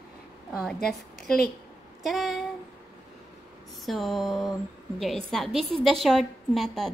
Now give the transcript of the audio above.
Oh, just click. Ta-da! So there is this is the short method.